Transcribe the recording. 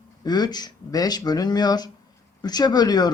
3, 5 bölünmüyor. 3'e bölüyorum.